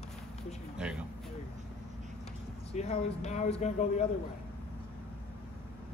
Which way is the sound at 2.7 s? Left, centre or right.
Centre.